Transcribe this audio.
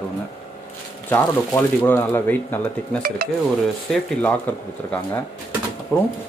ஒன்று. ஜாரோட குவாலிட்டி கூட நல்லா வெயிட், நல்ல திக்னஸ் இருக்குது. ஒரு சேஃப்டி லாக்கர் கொடுத்துருக்காங்க. அப்புறம்